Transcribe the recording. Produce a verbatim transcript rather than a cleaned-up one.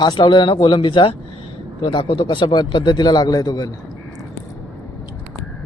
फास लावलेला ना कोलंबीचा, तुला दाखवतो कशा प- पद्धतीला लागलाय तो गल.